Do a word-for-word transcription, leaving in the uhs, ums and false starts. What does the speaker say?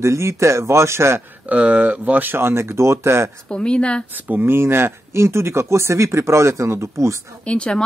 Delite vaše, eh, vaše anekdote, Spomine. Spomine in tudi kako se vi pripravljate na dopust. In če.